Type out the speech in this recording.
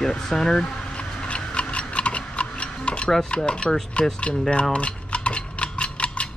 Get it centered. Press that first piston down.